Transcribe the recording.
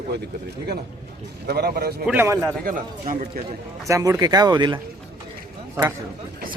कोई दिक्कत नहीं, ठीक है ना? तो बराबर है उसमें। कुठला माल दादा? ठीक है ना? जांभुडके. काय भाव दिला?